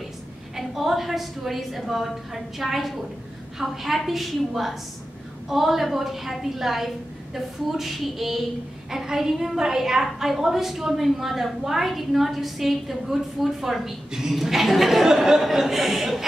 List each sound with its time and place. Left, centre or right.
0.6 s a woman's voice: centre